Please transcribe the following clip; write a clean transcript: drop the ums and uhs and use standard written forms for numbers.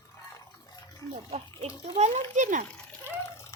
বাবা, একটু ভয় লাগছে না?